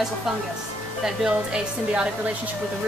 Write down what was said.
Fungus that build a symbiotic relationship with the